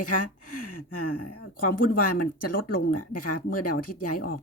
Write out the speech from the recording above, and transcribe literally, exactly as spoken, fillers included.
คะ ความวุ่นวายมันจะลดลงอะนะคะเมื่อดาวอาทิตย์ย้ายออก